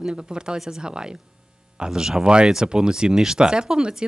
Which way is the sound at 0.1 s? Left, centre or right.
Centre.